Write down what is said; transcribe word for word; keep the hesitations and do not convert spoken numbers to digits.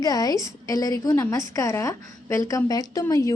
Guys, ಎಲ್ಲರಿಗೂ ನಮಸ್ಕಾರ. Welcome back to my.